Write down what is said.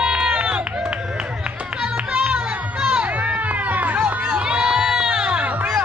Tyler Bell, let's go! Yeah!